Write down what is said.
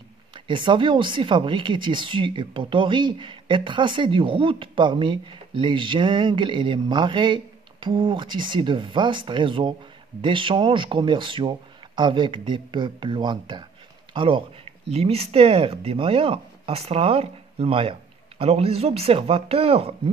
Ils savaient aussi fabriquer tissus et poteries et tracer des routes parmi les jungles et les marais pour tisser de vastes réseaux d'échanges commerciaux avec des peuples lointains. Alors, les mystères des Mayas, أسرار المايا. Alors, les observateurs.